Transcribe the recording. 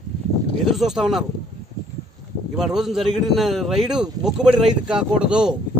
ఎదురు చూస్తూ ఉన్నారు. ఇవాళ రోజున జరిగిన రైడు మొక్కుబడి రైడు కాకూడదు.